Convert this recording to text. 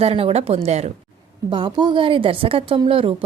కూడా పొందారు. బాపు గారి దర్శకత్వంలో.